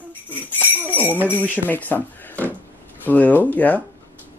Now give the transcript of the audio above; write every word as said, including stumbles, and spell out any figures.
Oh, well, maybe we should make some. Blue, yeah.